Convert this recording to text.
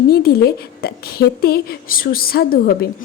চিনি দিলে তা খেতে সুস্বাদু হবে।